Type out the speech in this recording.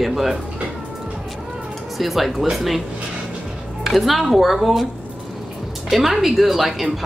But see, it's like glistening. It's not horrible. It might be good like in